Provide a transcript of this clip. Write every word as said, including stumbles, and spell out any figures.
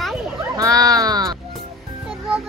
हाँ। फिर वो।